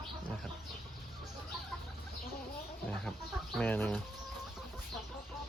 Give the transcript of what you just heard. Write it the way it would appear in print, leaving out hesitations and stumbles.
นะครับ นะครับ แม่หนึ่ง